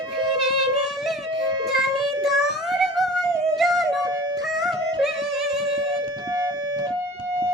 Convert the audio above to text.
ফিরে গেলে জানি তার গুঞ্জন থামবে।